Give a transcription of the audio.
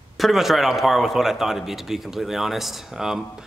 Pretty much right on par with what I thought it'd be, to be completely honest.